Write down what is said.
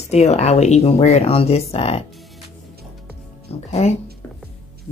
Still, I would even wear it on this side. Okay.